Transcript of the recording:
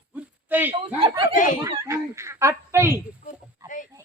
உத்தை. அத்தை.